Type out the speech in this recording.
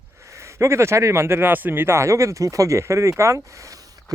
여기도 자리를 만들어 놨습니다. 여기도 두 포기. 그러니까.